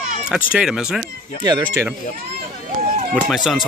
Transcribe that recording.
That's Tatum, isn't it? Yep. Yeah, there's Tatum. Yep. With my son's.